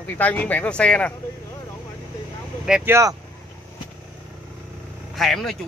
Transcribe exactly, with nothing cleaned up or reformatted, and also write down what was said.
Thì tay nguyên bản theo xe nè. Đẹp chưa? Hẻm này chủ.